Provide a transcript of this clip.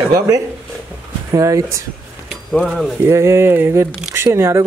Go up there. Right. Go on. Yeah. You good. Shane, you.